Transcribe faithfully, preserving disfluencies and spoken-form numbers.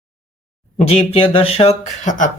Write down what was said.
জি প্রিয় দর্শক।